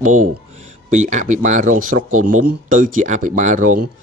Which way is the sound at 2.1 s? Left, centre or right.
Right.